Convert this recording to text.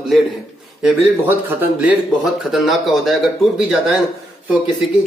Blade है। ये blade बहुत खतरनाक का होता है, अगर टूट भी जाता है ना तो किसी की।